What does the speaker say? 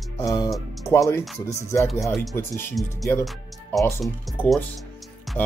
quality. So this is exactly how he puts his shoes together. Awesome, of course.